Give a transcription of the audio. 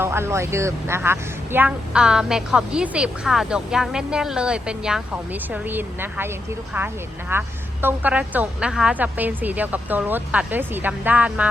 อลลอยเดิมนะคะยางแม็กขอบ 20 ค่ะ ดอกยางแน่น ๆ เลย เป็นยางของมิชลินนะคะ อย่างที่ลูกค้าเห็นนะคะ ตรงกระจกนะคะจะเป็นสีเดียวกับตัวรถตัดด้วยสีดำด้านมา